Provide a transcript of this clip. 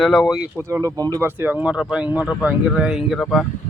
ಎಲ್ಲ ಹೋಗಿ ಕೂತ್ಕೊಂಡು ಬೊಂಬಡಿ ಬರ್ತೀವಿ, ಹಂಗೆ ಮಾಡ್ರಪ್ಪ, ಹಿಂಗೆ ಮಾಡ್ರಪ್ಪ, ಹಂಗಿರ ಹಿಂಗಿರಪ್ಪ.